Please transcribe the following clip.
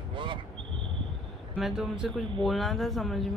मैं तुमसे कुछ बोलना था, समझ।